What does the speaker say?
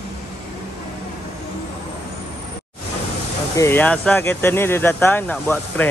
Okey, yang asal kereta ni dia datang nak buat scratch.